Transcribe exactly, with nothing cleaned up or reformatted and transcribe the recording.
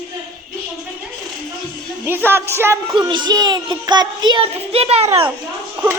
Biz akşam kumşi dikkatli diyoruz değil mi Beram?